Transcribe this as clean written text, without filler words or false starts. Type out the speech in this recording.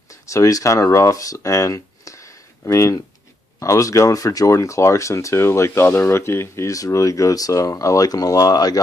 So he's kind of rough, and I mean, I was going for Jordan Clarkson too, like the other rookie. He's really good, so I like him a lot.